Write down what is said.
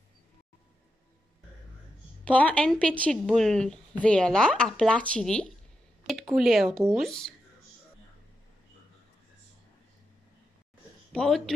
Pran enn peti boul ver la, aplati li, met kouler rouz. Pran tou